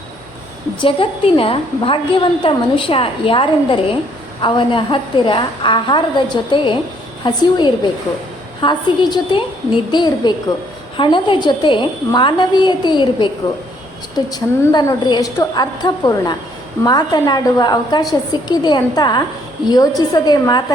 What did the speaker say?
ಜಗತ್ತಿನ ಭಾಗ್ಯವಂತ ಮನುಷ್ಯ ಯಾರೆಂದರೆ ಅವನ ಹತ್ತಿರ ಆಹಾರದ ಜೊತೆ ಹಸಿವು ಇರಬೇಕು, ಹಾಸಿಗೆ ಜೊತೆ ನಿದ್ದೆ ಇರಬೇಕು, ಹಣದ ಜೊತೆ ಮಾನವೀಯತೆ ಇರಬೇಕು. ಎಷ್ಟು ಚಂದ ನೋಡ್ರಿ, ಎಷ್ಟು ಅರ್ಥಪೂರ್ಣ. ಮಾತನಾಡುವ ಅವಕಾಶ ಸಿಕ್ಕಿದೆ ಅಂತ ಯೋಚಿಸದೆ.